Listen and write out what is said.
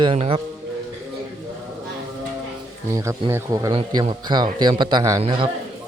รื่องนะครับ นี่ครับแม่ครัวกำลังเตรียมกับข้าวเตรียมภัตตาหารนะครับ